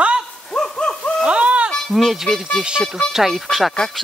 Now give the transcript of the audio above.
Niedźwiedź gdzieś się tu czai w krzakach.